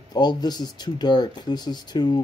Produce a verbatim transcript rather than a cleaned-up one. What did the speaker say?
All this is too dark. This is too.